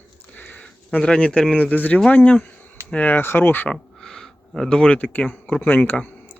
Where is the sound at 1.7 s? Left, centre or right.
Left.